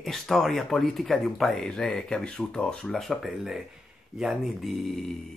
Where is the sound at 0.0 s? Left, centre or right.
Centre.